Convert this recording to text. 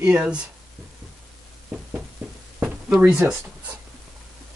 Is the resistance.